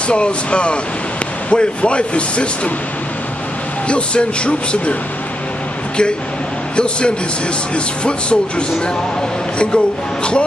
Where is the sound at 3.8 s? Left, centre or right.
Left.